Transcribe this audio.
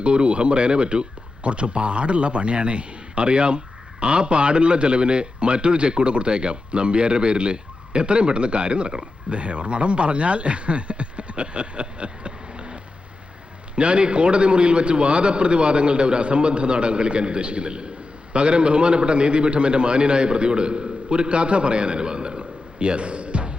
ഒരു ഊഹം പറയാനേ പറ്റൂ. കുറച്ച് പാടുള്ള പണിയാണേ. അറിയാം. ആ പാടിനുള്ള ചെലവിന് മറ്റൊരു ചെക്ക് കൂടെ കൊടുത്തേക്കാം നമ്പ്യാരുടെ പേരില്. എത്രയും പെട്ടെന്ന് കാര്യം നടക്കണം. ദേവർമഠം പറഞ്ഞാൽ. ഞാൻ ഈ കോടതി മുറിയിൽ വെച്ച് വാദപ്രതിവാദങ്ങളുടെ ഒരു അസംബന്ധ നാടകം കളിക്കാൻ ഉദ്ദേശിക്കുന്നില്ല. പകരം ബഹുമാനപ്പെട്ട നീതിപീഠം എന്റെ മാന്യനായ പ്രതിയോട് ഒരു കഥ പറയാൻ അനുവാദം തരണം. യെസ്.